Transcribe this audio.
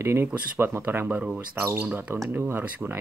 Jadi ini khusus buat motor yang baru setahun 2 tahun itu harus gunain.